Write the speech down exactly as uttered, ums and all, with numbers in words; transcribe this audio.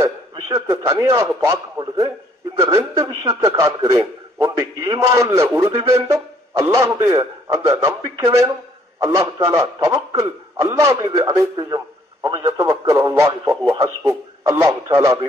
விஷயத்தை தனியாக பார்க்கும் பொழுது இந்த ரெண்டு விஷயத்தை காண்கிறேன். ஒன்று ஈமான்ல உறுதி வேண்டும், அல்லாஹுடைய அந்த நம்பிக்கை வேணும். அல்லாஹு தாலா தவக்கல் அல்லாஹ் மீது அனைத்தையும், அவன் யதவக்கல் அல்லாஹி ஃபஹுவ ஹஸ்பு, அல்லாஹு தாலா மீது.